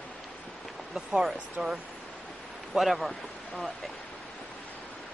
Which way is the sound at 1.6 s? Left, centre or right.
Centre.